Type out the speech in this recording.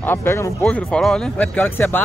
Ah, pega no poste do farol ali? É porque a hora que você